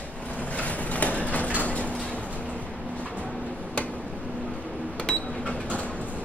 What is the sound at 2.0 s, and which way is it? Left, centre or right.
Vehicle, left.